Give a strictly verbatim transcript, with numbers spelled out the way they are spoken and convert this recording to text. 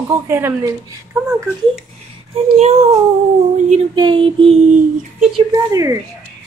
Go get him then. Come on, Cookie. Hello, little baby. Get your brother.